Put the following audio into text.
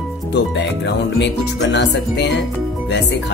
तो बैकग्राउंड में कुछ बना सकते हैं। वैसे।